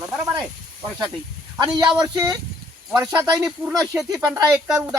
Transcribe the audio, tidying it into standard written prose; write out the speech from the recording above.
बरोबर आहे वर्षाताई. आणि यावर्षी वर्षाताईंनी पूर्ण शेती 15 एकर.